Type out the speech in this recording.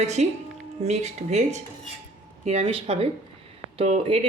করেছি mixed veg নিরামিষভাবে। তো এর।